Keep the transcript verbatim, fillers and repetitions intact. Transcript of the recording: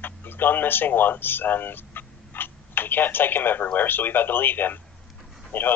He's gone missing once, and we can't take him everywhere, so we've had to leave him at home.